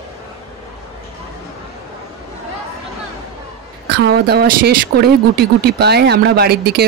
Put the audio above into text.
খাওয়া দাওয়া শেষ করে গুটি গুটি পায়ে আমরা বাড়ির দিকে।